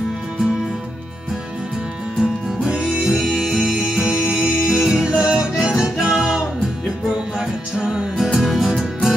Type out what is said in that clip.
We looked at the dawn, it broke like a ton.